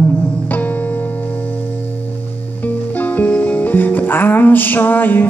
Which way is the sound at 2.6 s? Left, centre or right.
Left.